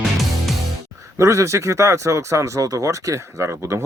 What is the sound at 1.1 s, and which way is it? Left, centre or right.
Speech, right.